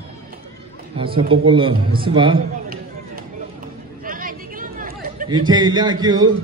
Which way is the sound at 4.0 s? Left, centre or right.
Right.